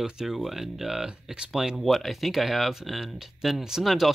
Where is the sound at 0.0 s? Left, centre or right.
Centre.